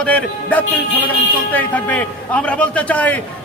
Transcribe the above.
আমাদের ব্যর্থহীন স্লোগান চলতেই থাকবে। আমরা বলতে চাই।